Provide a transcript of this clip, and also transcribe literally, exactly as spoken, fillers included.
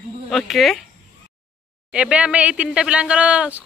Okay, ଏବେ ଆମେ ଏଇ ତିନିଟା ପିଲାଙ୍କର।